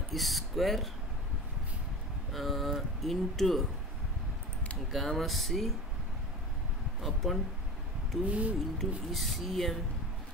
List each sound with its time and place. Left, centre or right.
0.1 s speech: centre
2.3 s speech: centre
4.9 s speech: centre
7.0 s speech: centre
8.3 s speech: right
8.7 s speech: centre